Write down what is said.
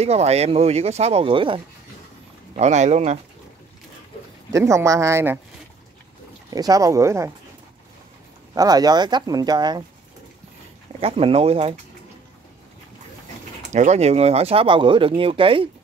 Có vài em nuôi chỉ có 6 bao rưỡi thôi. Loại này luôn nè, 9032 nè, chỉ 6 bao rưỡi thôi. Đó là do cái cách mình cho ăn, cái cách mình nuôi thôi. Rồi có nhiều người hỏi 6 bao rưỡi được nhiêu ký.